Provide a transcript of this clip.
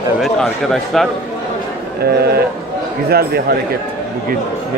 Evet arkadaşlar, güzel bir hareket bugün.